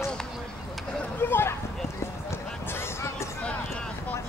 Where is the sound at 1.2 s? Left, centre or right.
Left.